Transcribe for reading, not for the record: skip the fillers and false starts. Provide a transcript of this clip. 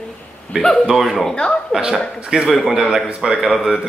Bine, 29. 29. Așa. Scrieți voi în comentarii dacă vi se pare că arată de